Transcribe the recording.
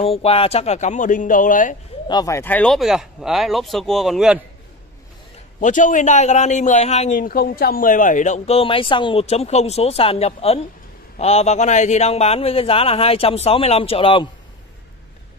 Hôm qua chắc là cắm vào đinh đâu đấy, phải thay lốp kìa. Đấy, lốp sơ cua còn nguyên. Một chiếc Hyundai Grand i10 2017, động cơ máy xăng 1.0, số sàn nhập Ấn. Và con này thì đang bán với cái giá là 265 triệu đồng.